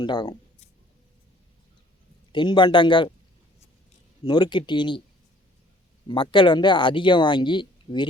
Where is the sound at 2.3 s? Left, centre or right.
Centre.